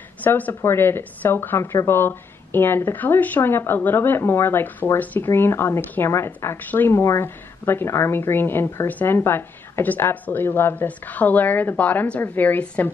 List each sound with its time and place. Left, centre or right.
0.2 s a woman's voice: left